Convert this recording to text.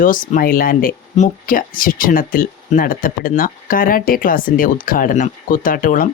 ജോസ് മൈലാന്റെ മുഖ്യ ശിക്ഷണത്തിൽ നടത്തപ്പെടുന്ന കരാട്ടെ ക്ലാസിന്റെ ഉദ്ഘാടനം കൂത്താട്ടുകുളം.